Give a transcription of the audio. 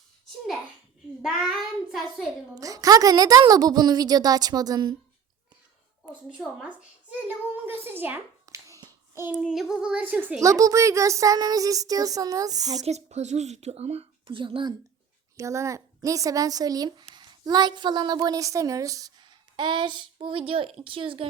Şimdi sen söyledin onu. Kanka, neden Labubu'nu videoda açmadın? Olsun, bir şey olmaz. Size Labubu'mu göstereceğim. Labubu'ları çok seviyorum. Labubu'yu göstermemizi istiyorsanız. Herkes Pazuzu diyor ama bu yalan. Yalan. Neyse, ben söyleyeyim. Like falan abone istemiyoruz. Eğer bu video 200 görüntü